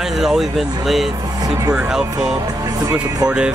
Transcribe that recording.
Has always been lit, super helpful, super supportive.